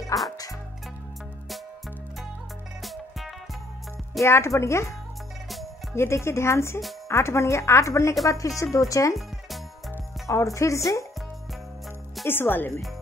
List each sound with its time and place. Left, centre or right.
0.1 s speech: left
2.8 s music: centre
4.2 s speech: left
5.9 s speech: left
10.2 s speech: left
12.3 s speech: left